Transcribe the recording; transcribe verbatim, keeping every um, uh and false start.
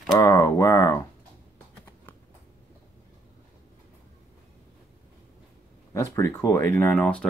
Oh, wow. That's pretty cool. eighty-nine All-Star.